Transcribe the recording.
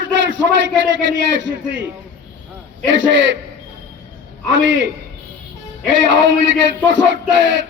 সবাইকে ডেকে নিয়ে এসেছি। এসে আমি এই আওয়ামী লীগের দোসরদের।